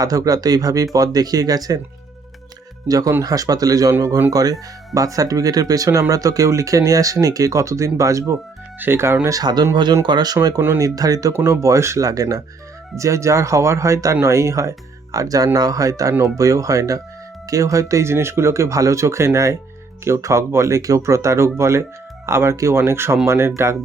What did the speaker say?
সাধকরা তো এইভাবেই পথ দেখিয়ে গেছেন। যখন হাসপাতালে জন্মগ্রহণ করে, বার্থ সার্টিফিকেটের পেছনে আমরা তো কেউ লিখে নিয়ে আসিনি কে কতদিন বাঁচবো। সেই কারণে সাধন ভজন করার সময় কোনো নির্ধারিত কোনো বয়স লাগে না। যে যার হওয়ার হয় তার নয়ই হয়, আর যার না হয় তার 90-ও হয় না। কেউ হয়তো এই জিনিসগুলোকে ভালো চোখে নেয়, কেউ ঠক বলে, কেউ প্রতারক বলে, আবার কেউ অনেক সম্মানের ডাক।